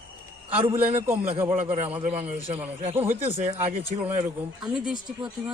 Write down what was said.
আরবি লাইনে কম লেখাপড়া করে আমাদের বাংলাদেশের মানুষ, এখন হইতেছে, আগে ছিল না এরকম। আমি দৃষ্টি।